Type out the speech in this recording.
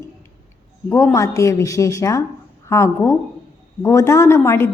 ಗೋಮಾತೆಯ ವಿಶೇಷ ಹಾಗೂ ಗೋದಾನ ಮಾಡಿದ.